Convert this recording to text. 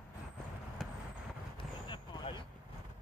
Get that for you.